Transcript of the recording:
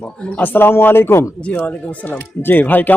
আসসালামু আলাইকুম। জি, ওয়ালাইকুম আসসালাম। জি ভাই।